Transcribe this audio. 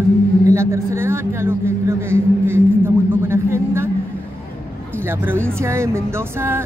En la tercera edad, que es algo que creo que está muy poco en agenda, y la provincia de Mendoza.